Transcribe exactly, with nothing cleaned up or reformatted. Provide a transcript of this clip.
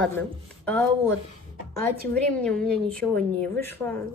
Ладно. А вот. А тем временем у меня ничего не вышло.